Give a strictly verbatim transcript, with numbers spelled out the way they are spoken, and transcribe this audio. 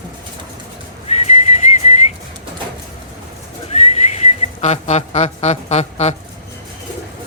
আয় আয় আয় আয় আয় আয়।